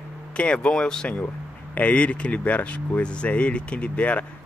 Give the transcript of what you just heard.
Quem é bom é o Senhor. É Ele quem libera as coisas, é Ele quem libera.